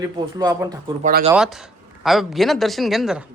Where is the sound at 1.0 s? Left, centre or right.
Right.